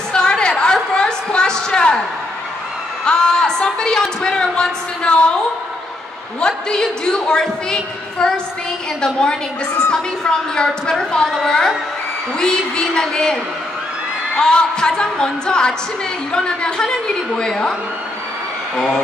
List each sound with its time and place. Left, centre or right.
0.1 s a sound: centre
3.1 s a woman's voice: centre
6.4 s a woman's voice: centre
14.4 s a woman's voice: centre